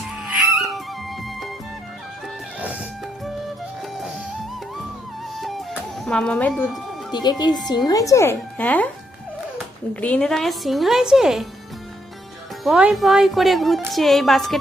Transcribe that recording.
মামামের দুদিকে কি সিং হয়েছে? হ্যাঁ, গ্রিন রঙের সিং হয়েছে, পয় পয় করে ঘুরছে এই বাস্কেট।